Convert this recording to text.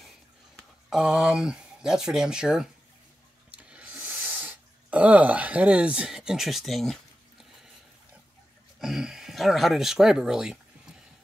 That's for damn sure. That is interesting. I don't know how to describe it, really.